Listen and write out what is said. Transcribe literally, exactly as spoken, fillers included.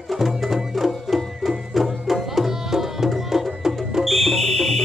(no speech)